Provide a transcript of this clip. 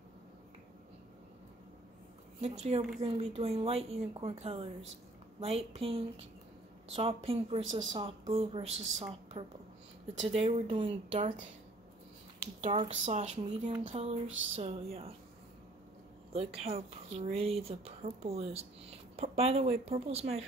Next video we're going to be doing light unicorn colors. Light pink, soft pink versus soft blue versus soft purple. But today we're doing dark slash medium colors, so yeah. Look how pretty the purple is. By the way, purple is my